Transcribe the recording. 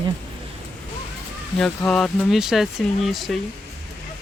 Як гарно, він ще сильніший.